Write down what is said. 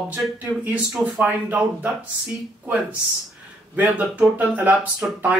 Objective is to find out that sequence where the total elapsed time.